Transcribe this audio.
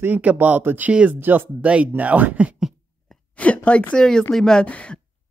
Think about it, she is just dead now. Like, seriously, man.